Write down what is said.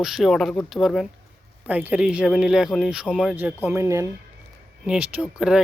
অবশ্যই অর্ডার করতে পারবেন। পাইকারি হিসাবে নিলে এখনই সময় যে কমে নেন, নিয়ে স্টক করে।